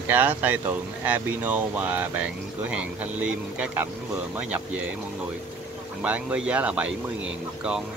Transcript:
Cá tai tượng albino mà bạn cửa hàng Thanh Liêm cá cảnh vừa mới nhập về mọi người, bán với giá là 70.000 một con.